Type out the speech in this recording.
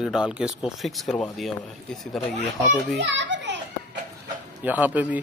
डाल के इसको फिक्स करवा दिया हुआ है। इसी तरह यहाँ पे भी।